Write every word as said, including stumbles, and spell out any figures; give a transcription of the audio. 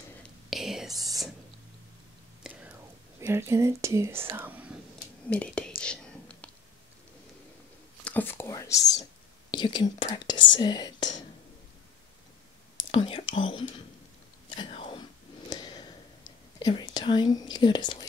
Is we are gonna do some meditation. Of course, you can practice it on your own at home every time you go to sleep.